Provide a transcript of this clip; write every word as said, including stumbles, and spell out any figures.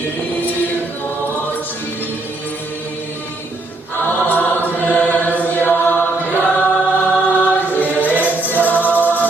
Вночі ангел з'являється.